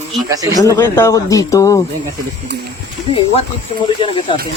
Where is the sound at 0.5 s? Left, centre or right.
Centre.